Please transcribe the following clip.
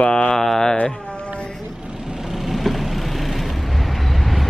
Bye.